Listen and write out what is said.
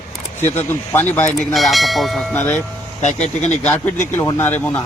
शेतातून पाणी बाहेर निघणार आहे असा पाऊस असणार आहे. काही काही ठिकाणी गारपीट देखील होणार आहे म्हणून.